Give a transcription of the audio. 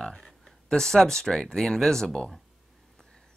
The substrate, the invisible.